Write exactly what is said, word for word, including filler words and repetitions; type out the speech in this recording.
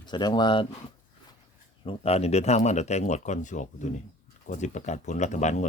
แสดงว่า หลวงตานี่เดินทางมาตั้งแต่งวดก่อนสิออกตัวนี้ก่อนสิประกาศผลรัฐบาลงวด